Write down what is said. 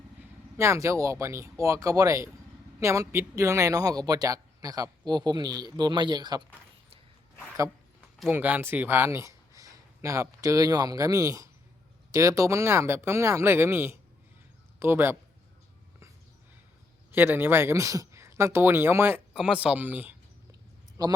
ยามสิเอาออกบัดนี้ ออกก็บ่ได้ แนวมันปิดอยู่ทางในเนาะ เฮาก็บ่จักนะครับ โอ้ ผมนี่โดนมาเยอะครับ กับวงการซื้อผานนี่นะครับ เจอย้อมก็มี เจอตัวมันงามแบบงามๆ เลยก็มี ตัวแบบเฮ็ดอันนี้ไว้ก็มี ลางตัวนี่เอามาซ่อมนี่ เอามา